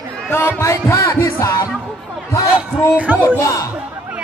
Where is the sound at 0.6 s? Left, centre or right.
Left.